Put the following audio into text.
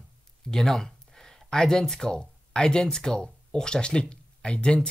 Genom. Identical, identical, o'xshashlik.